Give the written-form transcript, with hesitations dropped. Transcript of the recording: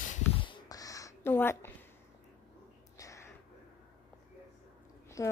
You know what?